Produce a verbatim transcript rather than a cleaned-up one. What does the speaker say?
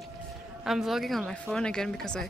I'm vlogging on my phone again because I